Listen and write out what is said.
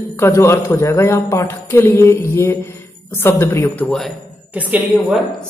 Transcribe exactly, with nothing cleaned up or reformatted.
का जो अर्थ हो जाएगा, यहाँ पाठक के लिए ये शब्द प्रयुक्त हुआ है। किसके लिए हुआ है?